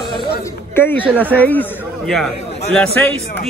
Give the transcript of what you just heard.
¿Qué dice la 6? Ya. La 6.